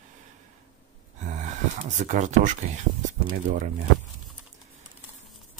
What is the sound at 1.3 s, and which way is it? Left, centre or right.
Speech, right.